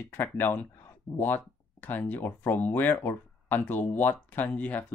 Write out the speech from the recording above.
Track down what kanji or from where or until what kanji have